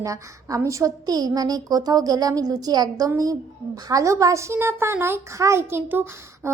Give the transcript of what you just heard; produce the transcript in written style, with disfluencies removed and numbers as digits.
না। আমি সত্যিই মানে কোথাও গেলে আমি লুচি একদমই ভালোবাসি না তা নয়, খাই, কিন্তু।